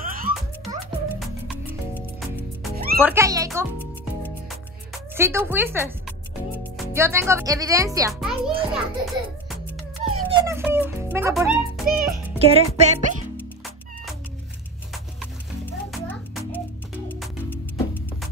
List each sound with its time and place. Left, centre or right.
0.0 s music: right
1.0 s music: centre
2.7 s music: right
3.0 s a child's voice: centre
5.1 s a child's voice: centre
12.1 s a child's voice: centre
15.1 s music: centre